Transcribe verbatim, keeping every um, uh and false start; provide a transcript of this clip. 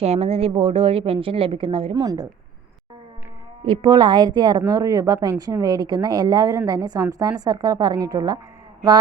ക്ഷേമനിധി ബോർഡ് വഴി പെൻഷൻ ലഭിക്കുന്നവരുമുണ്ട്. ഇപ്പോൾ ആയിരത്തി അറുന്നൂറ് രൂപ പെൻഷൻ മേടിക്കുന്ന എല്ലാവരും തന്നെ സംസ്ഥാന സർക്കാർ പറഞ്ഞിട്ടുള്ള.